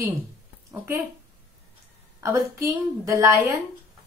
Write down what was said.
King. Okay. Our king, the lion.